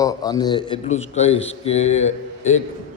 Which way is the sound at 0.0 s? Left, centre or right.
Centre.